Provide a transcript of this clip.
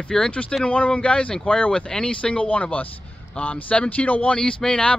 If you're interested in one of them, guys, inquire with any single one of us. 1701 East Main Avenue.